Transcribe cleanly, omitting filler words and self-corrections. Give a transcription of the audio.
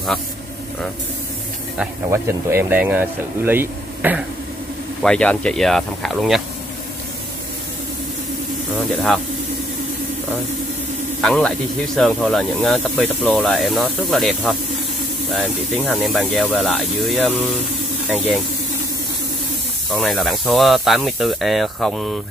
Ha. Đó. Đây là quá trình tụi em đang xử lý, quay cho anh chị tham khảo luôn nha. Đó, vậy không? Đó. Tắn lại tí xíu sơn thôi là những tắp bi tắp lô là em nó rất là đẹp thôi. Và em chỉ tiến hành em bàn giao về lại dưới An Giang. Con này là bản số 84A0.